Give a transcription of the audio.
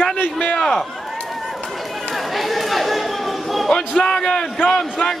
Kann nicht mehr! Und schlagen! Komm, schlagen!